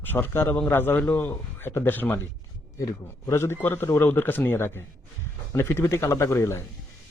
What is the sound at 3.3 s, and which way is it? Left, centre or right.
A man's voice, left.